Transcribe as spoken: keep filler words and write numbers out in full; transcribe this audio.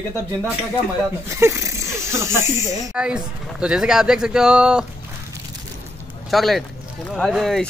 तब जिंदा था क्या मरा था? तो जैसे कि आप देख सकते हो चॉकलेट आज।